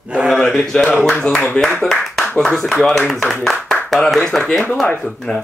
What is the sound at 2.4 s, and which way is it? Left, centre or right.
Speech, centre.